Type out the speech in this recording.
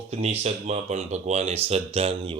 ઉપનિષદમાં પણ ભગવાને શ્રદ્ધાની.